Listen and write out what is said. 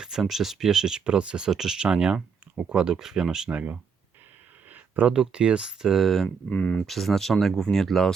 Chcę przyspieszyć proces oczyszczania układu krwionośnego. Produkt jest przeznaczony głównie dla